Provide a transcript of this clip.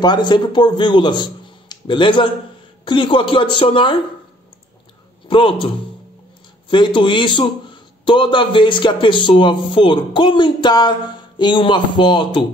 Separe sempre por vírgulas, beleza? Clico aqui o adicionar. Pronto. Feito isso, toda vez que a pessoa for comentar em uma foto.